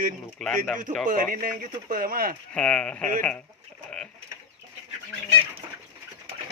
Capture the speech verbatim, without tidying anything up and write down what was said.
ลูกหลานดำ ยูทูบเบอร์นิดนึงยูทูบเบอร์มา ฮ่า